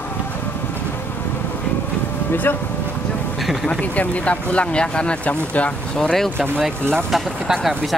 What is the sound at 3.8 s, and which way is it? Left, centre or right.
Speech, left.